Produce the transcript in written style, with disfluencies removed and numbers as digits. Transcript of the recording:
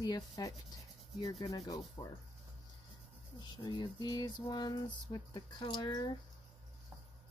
The effect you're gonna go for. I'll show you these ones with the color.